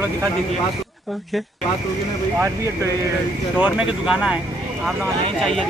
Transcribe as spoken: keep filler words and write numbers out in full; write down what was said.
दिखा दीजिए। ओके। और भी शोरमे की दुकान है, आप लोग यहीं चाहिए।